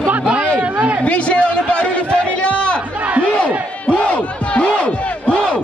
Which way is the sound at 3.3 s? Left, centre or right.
Left.